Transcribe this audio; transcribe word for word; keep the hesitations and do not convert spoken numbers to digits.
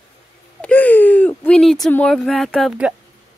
We need some more backup.